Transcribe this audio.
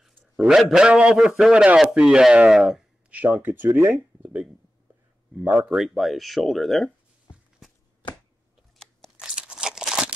Red parallel for Philadelphia. Sean Couturier, the big mark right by his shoulder there.